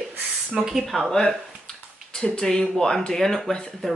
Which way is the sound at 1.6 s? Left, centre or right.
Centre.